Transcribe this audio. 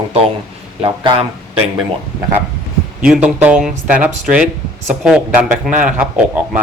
ตรงๆ แล้วกล้ามเกร็งไปหมดนะครับ ยืนตรงๆ stand up straight สะโพกดันไปข้างหน้านะครับ อกออกมา